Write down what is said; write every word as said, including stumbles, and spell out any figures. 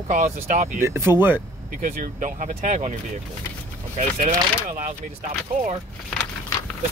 Cause to stop you. For what? Because you don't have a tag on your vehicle. Okay, the state of Alabama allows me to stop a car.